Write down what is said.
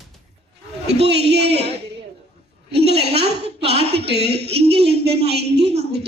இப்போ இங்கே உங்களை எல்லாருக்கும் பார்த்துட்டு இங்கிலிருந்து நான் இங்கே வந்துட்டு.